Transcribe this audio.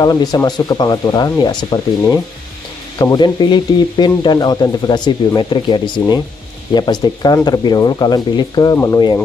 Kalian bisa masuk ke pengaturan ya seperti ini. Kemudian pilih di PIN dan autentifikasi biometrik ya di sini. Ya, pastikan terlebih dahulu kalian pilih ke menu yang